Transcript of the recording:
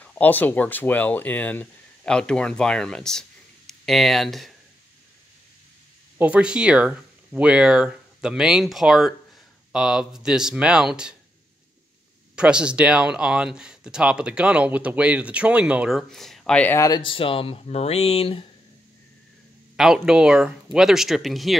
Also works well in outdoor environments. And over here, where the main part of this mount presses down on the top of the gunnel with the weight of the trolling motor, I added some marine outdoor weather stripping here.